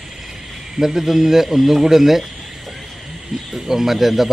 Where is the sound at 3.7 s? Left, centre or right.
Centre.